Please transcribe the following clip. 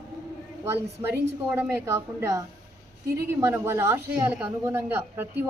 వాళ్ళని స్మరించుకోవడమే కాకుండా తిరిగి మనం వాళ్ళ ఆశయాలకు అనుగుణంగా ప్రతి